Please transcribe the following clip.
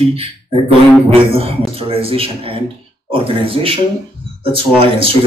Going with centralization and organization. That's why in Saudi